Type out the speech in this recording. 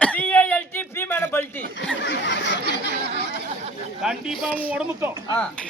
BALT B மேல பல்டி. கண்டிப்பா உன் உடம்புக்கும்.